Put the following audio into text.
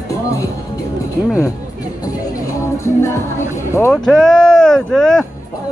Kimi. Okay, je.